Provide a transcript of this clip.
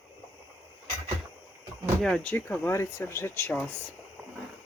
Моя аджика вариться вже час.